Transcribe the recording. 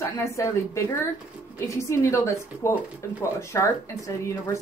Not necessarily bigger. If you see a needle that's quote unquote a sharp instead of universal.